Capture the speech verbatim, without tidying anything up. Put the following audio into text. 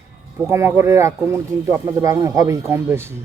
পোকামাকড়ের আক্রমণ কিন্তু আপনাদের বাগানে হবেই কম বেশি।